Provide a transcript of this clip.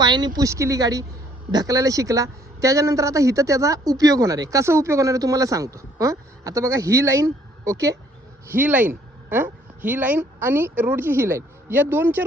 पायाने पुश केली गाडी, ढकलायला शिकला. त्याच्यानंतर आता इथं त्याचा उपयोग होणार आहे. कसा उपयोग होणार आहे तुम्हाला सांगतो. आता बघा, ही लाईन, ओके, ही लाईन, ही लाईन आणि रोडची ही लाईन, या दोनच्या.